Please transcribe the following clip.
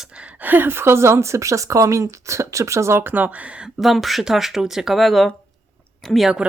wchodzący przez komin czy przez okno wam przytaszczył ciekawego. Mi akurat.